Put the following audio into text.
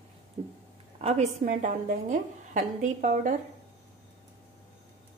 अब इसमें डाल देंगे हल्दी पाउडर।